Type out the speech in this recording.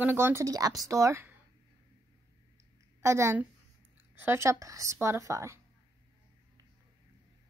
Going to go into the App Store and then search up Spotify.